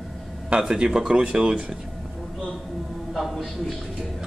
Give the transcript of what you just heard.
А, це типа круче лучше. Ну, то там мощніше є.